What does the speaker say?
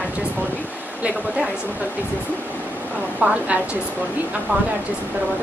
Add చేసుకోండి, లేకపోతే ice ముక్కలు తీసేసి పాలు యాడ్ చేసుకోండి. ఆ పాలు యాడ్ చేసిన తర్వాత.